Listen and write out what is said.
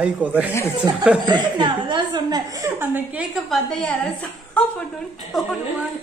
நான் அதான் சொன்னேன், அந்த கேக்கை பார்த்தா யாராவது சாப்பிடணும்னு தோணுவாங்க.